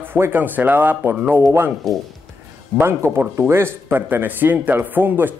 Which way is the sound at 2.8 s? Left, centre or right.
Right.